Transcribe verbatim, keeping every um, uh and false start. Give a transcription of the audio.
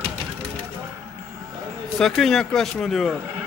Sakın yaklaşma diyor.